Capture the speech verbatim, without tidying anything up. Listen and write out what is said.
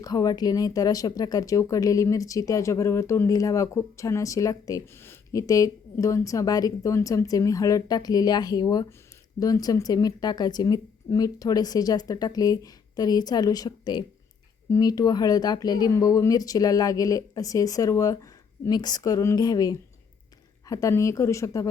खाऊ वाटली नाही तर अशा प्रकारची उकडलेली मिरची त्याच्याबरोबर तोंडी लावा, खूप छान अशी लागते. इथे दोन च बारीक दोन चमचे मी हळद टाकलेले आहे व दोन चमचे मीठ टाकायचे. मीठ मीठ थोडेसे जास्त टाकले तरी चालू शकते. मीठ व हळद आपल्या लिंबू व मिरचीला लागेल असे सर्व मिक्स करून घ्यावे. हाताने करू शकता.